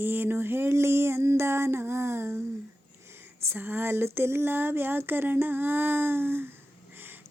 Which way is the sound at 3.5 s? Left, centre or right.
Right.